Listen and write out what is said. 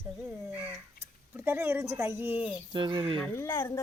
அது இப்படித்தானே இருந்துச்சு கை. சரி சரி. நல்லா இருந்த.